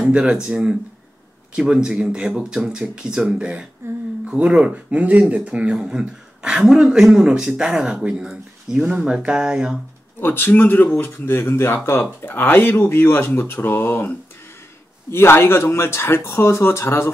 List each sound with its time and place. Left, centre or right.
0.1 s speech: centre
10.2 s speech: left